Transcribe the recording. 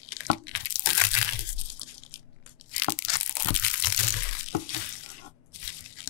(no speech)